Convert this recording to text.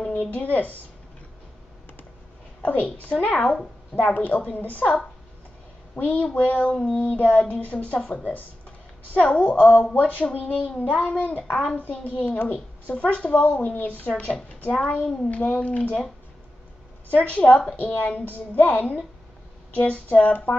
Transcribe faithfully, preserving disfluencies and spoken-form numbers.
We need to do this. Okay, so now that we open this up, we will need to uh, do some stuff with this. So, uh, what should we name diamond? I'm thinking, okay, so first of all, we need to search up diamond. Search it up, and then just uh, find